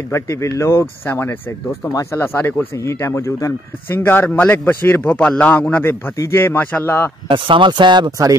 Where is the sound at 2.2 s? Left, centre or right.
Left.